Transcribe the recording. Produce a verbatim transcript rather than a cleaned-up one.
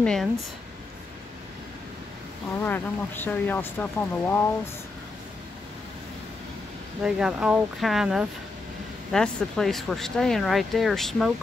Men's. All right, I'm gonna show y'all stuff on the walls. They got all kind of, that's the place we're staying right there, Smoke.